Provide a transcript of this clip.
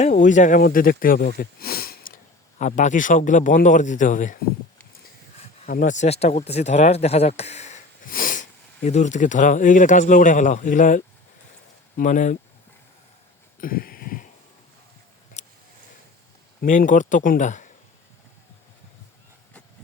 ওই জায়গার মধ্যে দেখতে হবে ওকে, আর বাকি সবগুলো বন্ধ করে দিতে হবে। আমরা চেষ্টা করতেছি ধরার, দেখা যাক। এই দূর থেকে ধরা। এইগুলা গাছগুলো উঠে ফেলাও, এগুলা মানে মেইন গর্ত কোনটা?